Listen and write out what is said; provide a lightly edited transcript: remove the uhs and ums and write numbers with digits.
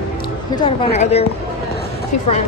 We're trying to find our other two friends.